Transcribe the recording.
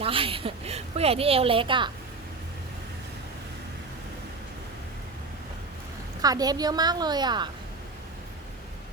ได้ ผู้ใหญ่ที่เอวเล็กอะ่ะ ขาเดฟเยอะมากเลยอะ่ะ